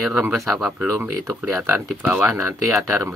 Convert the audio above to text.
Rembes apa belum itu kelihatan di bawah, nanti ada rembes.